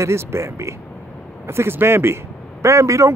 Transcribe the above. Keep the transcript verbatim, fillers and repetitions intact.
That is Bambi. I think it's Bambi. Bambi, don't